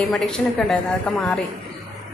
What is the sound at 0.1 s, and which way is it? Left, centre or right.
Speech, centre.